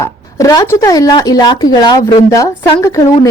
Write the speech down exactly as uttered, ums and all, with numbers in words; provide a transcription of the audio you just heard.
ರಾಜ್ಯದ ಎಲ್ಲಾ ಇಲಾಖೆಗಳ ವೃಂದ ಸಂಘಗಳು.